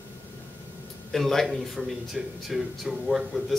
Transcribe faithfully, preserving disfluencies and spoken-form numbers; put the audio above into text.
enlightening for me to, to, to work with this.